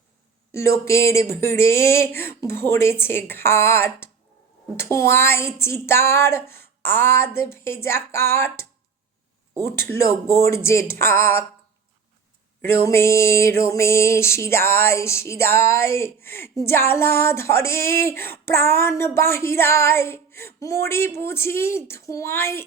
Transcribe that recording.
লোকের ভিড়ে ভরেছে ঘাট, ধোঁয়ায় চিতার আধ ভেজা কাঠ, উঠল গর্জে ঢাক। রোমে রোমে শিরায় শিরায় জ্বালা ধরে প্রাণ বাহিরায়, মরি বুঝি ধোঁয়ায়।